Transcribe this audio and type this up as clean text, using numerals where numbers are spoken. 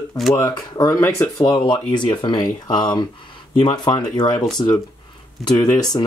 Work, or it makes it flow a lot easier for me. You might find that you're able to do this and